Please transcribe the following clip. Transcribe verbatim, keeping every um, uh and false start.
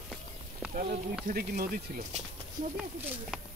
তাহলে দুই সাইডে কি নদী ছিল? নদী আছে তো।